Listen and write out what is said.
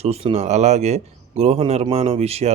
చూస్తున్నారు. అలాగే గృహ నిర్మాణ విషయాలు.